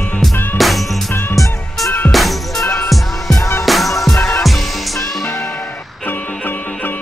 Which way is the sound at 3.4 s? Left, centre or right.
Left.